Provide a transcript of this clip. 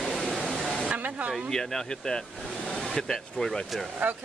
I'm at home. Okay, yeah, now hit that story right there. Okay.